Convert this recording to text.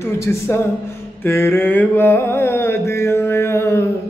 तुझसा तेरे बाद आया।